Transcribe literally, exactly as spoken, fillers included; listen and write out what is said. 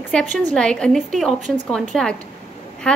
Exceptions like a Nifty options contract.